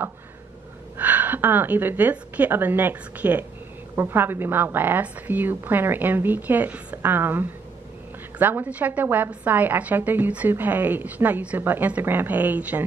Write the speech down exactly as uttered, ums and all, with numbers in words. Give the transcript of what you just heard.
Uh, either this kit or the next kit will probably be my last few Planner Envy kits. Um, because I went to check their website, I checked their YouTube page, not YouTube, but Instagram page, and